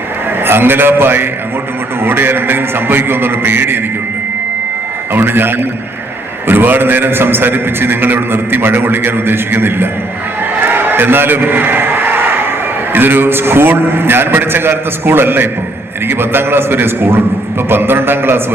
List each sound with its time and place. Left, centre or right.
0.4 s a man's voice: right
5.1 s a man's voice: right
10.6 s a sound: right
12.9 s a man's voice: right